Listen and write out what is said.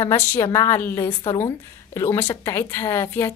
ماشية مع الصالون، القماشه بتاعتها فيها.